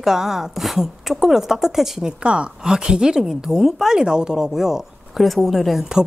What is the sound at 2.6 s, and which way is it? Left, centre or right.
A woman's voice, centre.